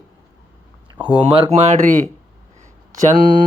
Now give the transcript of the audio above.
Homework ಮಾಡಿರಿ. ಚಂದ.